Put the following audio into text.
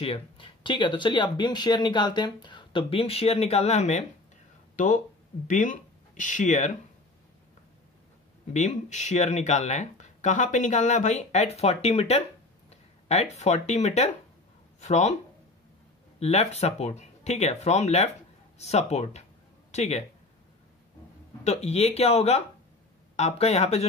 ठीक है, तो चलिए अब बीम शेयर निकालते हैं। तो बीम शेयर निकालना है हमें, तो बीम शेयर निकालना है। कहाँ पे निकालना है भाई? At 40 metre, at 40 metre from left support, ठीक है, from left support, ठीक है। तो ये क्या होगा आपका, यहाँ पे जो